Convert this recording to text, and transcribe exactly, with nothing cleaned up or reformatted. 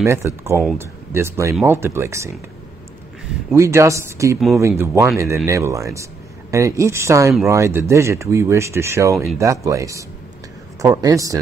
Method called display multiplexing. We just keep moving the one in the enable lines, and each time write the digit we wish to show in that place. For instance,